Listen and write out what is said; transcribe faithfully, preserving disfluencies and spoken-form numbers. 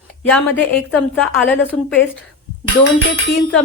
यामध्ये एक चमचा आलं लसूण पेस्ट, दोन ते तीन चमचे.